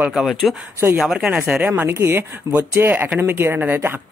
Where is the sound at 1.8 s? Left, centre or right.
Right.